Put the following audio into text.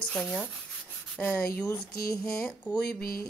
सवाइयाँ use की हैं। कोई भी।